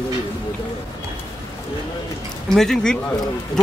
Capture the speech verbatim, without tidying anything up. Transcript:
Amazing feel.